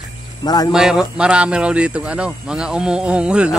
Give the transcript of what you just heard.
Marami raw dito ano, mga umuungol na.